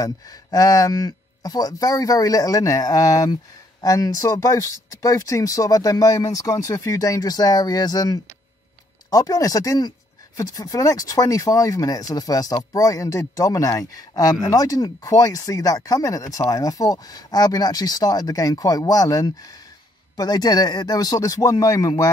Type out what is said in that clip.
I thought very, very little in it. And sort of both teams sort of had their moments, got into a few dangerous areas. And I'll be honest, I didn't... For the next 25 minutes of the first half, Brighton did dominate. And I didn't quite see that coming at the time. I thought Albion actually started the game quite well, but they did. There was sort of this one moment where